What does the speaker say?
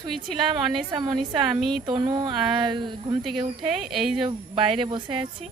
শুয়েছিলাম, অনেশা, মনীষা, আমি, তনু, আর ঘুম থেকে উঠে এই যে বাইরে বসে আছি।